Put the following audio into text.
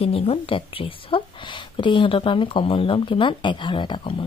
3 গুণ 33 হ'ল। গতিকে ইহঁতৰ পৰা আমি কমন ল'ম কিমান? 11 এটা কমন।